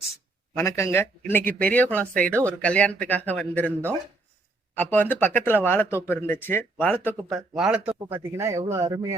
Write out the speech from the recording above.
வணக்கங்க. இன்னைக்கு பெரியகுளம் சைடு ஒரு கல்யாணத்துக்காக வந்திருந்தோம். அப்போ வந்து பக்கத்துல வாழைத்தோப்பு இருந்துச்சு. வாழைத்தோப்பு பார்த்தீங்கன்னா எவ்வளோ அருமையா.